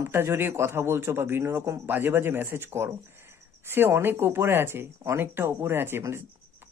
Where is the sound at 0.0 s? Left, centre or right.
Right.